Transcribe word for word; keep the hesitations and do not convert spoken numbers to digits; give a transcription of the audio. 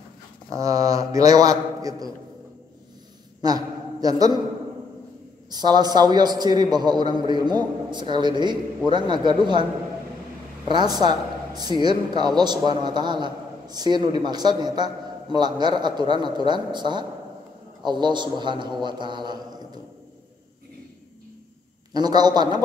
uh, dilewat gitu. Nah, janten salah sawios ciri bahwa orang berilmu, sekali deui, urang ngagaduhan rasa sieun ka Allah Subhanahu wa taala. Sieun nu dimaksud nyaeta melanggar aturan-aturan sah Allah Subhanahu wa taala gitu. Anu kaopatna.